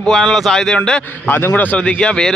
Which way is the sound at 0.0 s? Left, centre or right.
Centre.